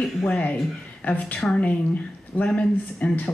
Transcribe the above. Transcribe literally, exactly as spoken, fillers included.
Way of turning lemons into